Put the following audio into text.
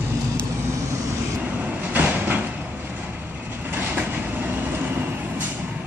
(no speech)